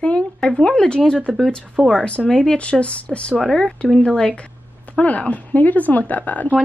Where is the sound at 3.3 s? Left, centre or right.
Centre.